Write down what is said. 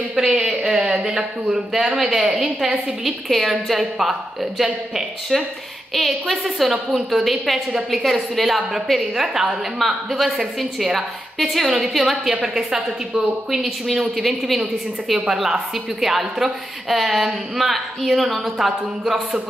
Sempre della Purederm ed è l'Intensive Lip Care Gel Patch, e questi sono appunto dei patch da applicare sulle labbra per idratarle, ma devo essere sincera, piacevano di più a Mattia perché è stato tipo 15 minuti, 20 minuti senza che io parlassi, più che altro, ma io non ho notato un grosso